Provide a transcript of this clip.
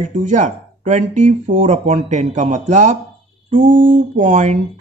2 जा 24 अपॉन 10 का मतलब 2.